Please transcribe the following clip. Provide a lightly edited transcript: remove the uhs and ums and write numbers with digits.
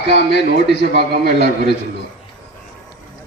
பார்க்காம, நோட்டீஸை பார்க்காம எல்லாரும் பேரும் சொல்லுவோம்.